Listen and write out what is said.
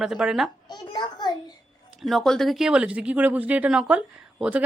কামড়াতে পারে না। নকল। নকল তোকে কে বলেছে? তুই কী করে বুঝলি এটা নকল? ও তোকে।